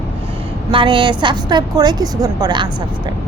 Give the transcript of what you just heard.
মানে সাবস্ক্রাইব করে কিছুক্ষণ পরে আনসাবস্ক্রাইব।